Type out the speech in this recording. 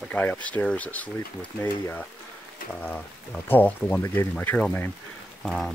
The guy upstairs that's sleeping with me, Paul, the one that gave me my trail name,